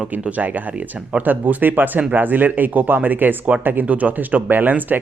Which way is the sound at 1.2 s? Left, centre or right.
Right.